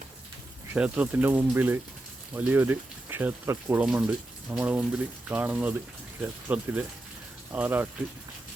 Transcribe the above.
ക്ഷേത്രത്തിന്റെ മുമ്പിൽ വലിയൊരു ക്ഷേത്രക്കുളമുണ്ട്. നമ്മുടെ മുമ്പിൽ കാണുന്നത് ക്ഷേത്രത്തിലെ ആറാട്ട്.